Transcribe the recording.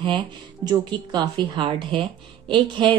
है जो कि काफी हार्ड है। एक है।